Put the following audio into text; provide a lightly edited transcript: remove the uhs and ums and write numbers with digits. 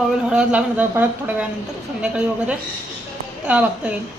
होईल, हळद लावेन आता परत थोड्या वेळानंतर संध्याकाळी वगैरे तेव्हा बघता येईल.